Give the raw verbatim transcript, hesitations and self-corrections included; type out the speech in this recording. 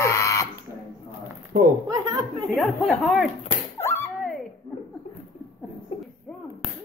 Pull. What happened? You gotta pull it hard. Hey. Strong.